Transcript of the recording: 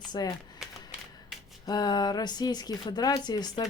Це Російській Федерації.